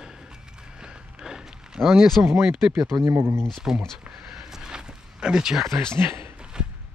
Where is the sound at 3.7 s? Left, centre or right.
Centre.